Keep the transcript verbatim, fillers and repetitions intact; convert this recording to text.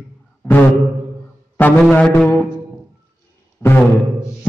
The Tamil Nadu, the